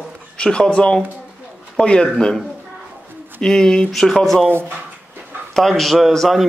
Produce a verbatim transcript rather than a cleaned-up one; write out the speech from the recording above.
Przychodzą po jednym. I przychodzą tak, że zanim